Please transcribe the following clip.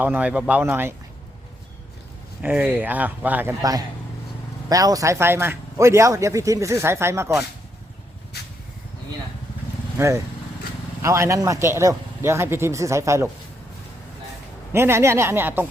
าหน่อยเบาๆหน่อย เออเอาว่ากันไป ไปเอาสายไฟมา โอ้ยเดี๋ยวพี่ทินไปซื้อสายไฟมาก่อน อย่างนี้นะ เออเอาไอ้นั้นมาแกะเร็ว เดี๋ยวให้พี่ทินซื้อสายไฟลูกเนี่ยตรง